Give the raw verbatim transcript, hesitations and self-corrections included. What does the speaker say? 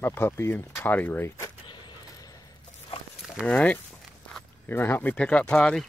My puppy and potty rake. All right. You're gonna help me pick up potty?